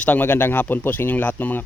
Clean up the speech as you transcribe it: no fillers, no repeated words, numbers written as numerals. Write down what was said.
Magandang hapon po sa inyong lahat ng mga.